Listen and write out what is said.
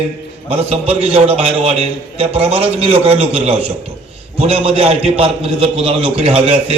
माझा संपर्क जेवढा बाहेर वाढेल, त्याप्रमाणेच मी लोकांना नोकरी लावू शकतो. पुण्यामध्ये IT पार्कमध्ये जर कोणाला नोकरी हवी असेल.